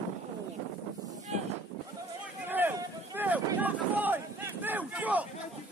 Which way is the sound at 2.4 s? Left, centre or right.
Centre.